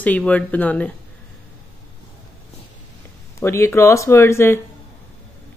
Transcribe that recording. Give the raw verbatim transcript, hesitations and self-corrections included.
सही वर्ड बनाना है। और ये क्रॉस वर्ड्स हैं।